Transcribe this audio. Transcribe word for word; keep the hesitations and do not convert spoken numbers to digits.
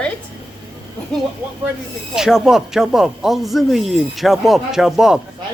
What, what word is it called? Kebap, kebap. Ağzını yiyeyim. Kebap, kebap.